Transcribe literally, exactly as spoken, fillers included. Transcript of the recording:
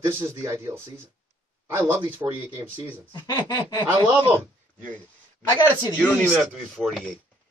This is the ideal season. I love these forty-eight game seasons. I love them. You, I gotta see the East. you don't even have to be forty-eight.